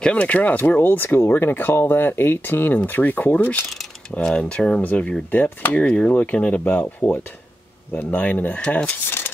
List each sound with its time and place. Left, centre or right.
0.0 s speech: centre